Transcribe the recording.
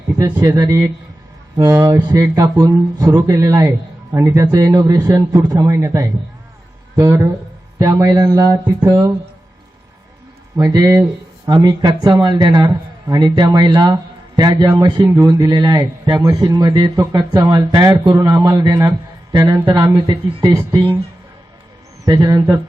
तिथेच शेजारी एक शेड टाकून सुरू केलेलं आहे आणि त्याचं इनॉग्रेशन पुढच्या महिन्यात आहे. तर त्या महिलांना तिथं म्हणजे आम्ही कच्चा माल देणार आणि त्या महिला त्या ज्या मशीन घेऊन दिलेल्या आहेत त्या मशीनमध्ये तो कच्चा माल तयार करून आम्हाला देणार. त्यानंतर आम्ही त्याची टेस्टिंग, त्याच्यानंतर.